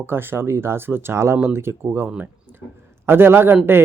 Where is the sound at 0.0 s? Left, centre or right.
Right.